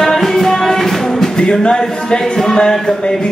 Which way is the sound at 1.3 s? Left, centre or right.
Left.